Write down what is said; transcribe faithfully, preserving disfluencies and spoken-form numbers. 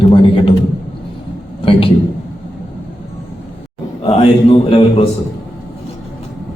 തീരുമാനിക്കേണ്ടത്. Thank you. ആയിരുന്നു level cross.